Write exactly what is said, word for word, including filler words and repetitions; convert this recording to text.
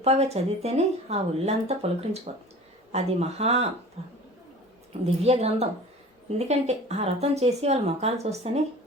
తిరుప్పావై చదివితేనే ఆ ఒళ్ళంతా పులకరించిపోతుంది. అది మహా దివ్య గ్రంథం. ఎందుకంటే ఆ వ్రతం చేసి వాళ్ళ ముఖాలు చూస్తేనే.